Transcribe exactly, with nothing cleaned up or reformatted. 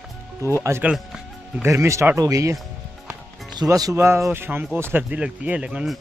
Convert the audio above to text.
तो आजकल गर्मी स्टार्ट हो गई है, सुबह सुबह और शाम को सर्दी लगती है, लेकिन।